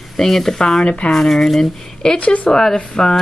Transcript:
thing at the bottom of the pattern, and it's just a lot of fun.